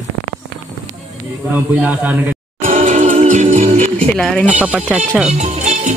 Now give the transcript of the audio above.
Hindi ko naman po inaasahan na Sila rin nagpapatsacha.